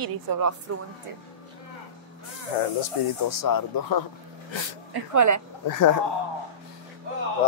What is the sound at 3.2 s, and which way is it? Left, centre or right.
Speech, left.